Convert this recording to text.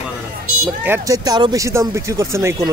মানে এর চাইতে আরো বেশি দাম বিক্রি করছে নাই কোনো।